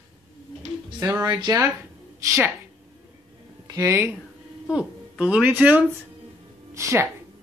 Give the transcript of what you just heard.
Samurai Jack? Check. Okay. Ooh, the Looney Tunes? Check.